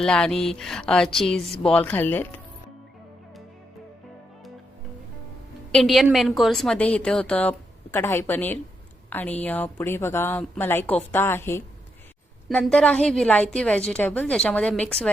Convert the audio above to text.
आणि cheese ball खाल्लेत. Indian main कोर्समध्ये इथे होतं कढाई पनीर आणि पुढे बघा मलाई कोफ्ता आहे. नंतर आहे विलायती व्हेजिटेबल, ज्याच्यामध्ये मिक्स.